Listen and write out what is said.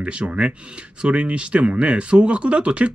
でしょうね。それにしてもね、総額だと結